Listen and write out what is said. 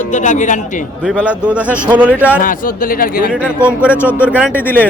14টা guarantee. দুই বেলা দুধ আছে 16 লিটার। হ্যাঁ, 14 litre guarantee. 2 litre কম করে 14 গ্যারান্টি দিলেন।